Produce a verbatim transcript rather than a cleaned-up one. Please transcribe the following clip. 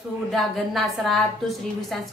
Sudah genap seratus ribu.